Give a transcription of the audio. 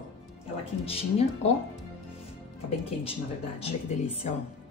Ela quentinha, ó. Tá bem quente, na verdade. Olha que delícia, ó.